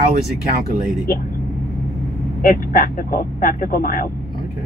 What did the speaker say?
How is it calculated? Yeah. It's practical miles. Okay.